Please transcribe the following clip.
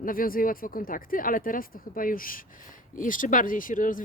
Nawiązuje łatwo kontakty, ale teraz to chyba już jeszcze bardziej się